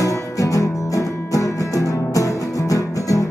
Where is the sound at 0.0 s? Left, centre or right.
Left.